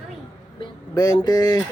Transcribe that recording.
20.